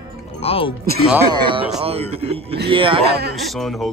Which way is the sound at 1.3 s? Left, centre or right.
Right.